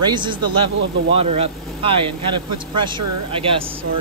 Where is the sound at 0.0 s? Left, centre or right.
Centre.